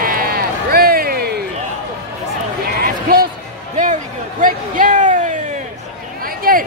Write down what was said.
Great. Yes, close. Very good. Break it. Yeah. Again.